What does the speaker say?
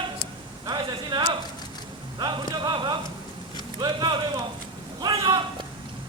ได้เสร็จสิ้นแล้ว พระพุทธเจ้าข้าครับ ด้วยเกล้าด้วยหม่อมขอได้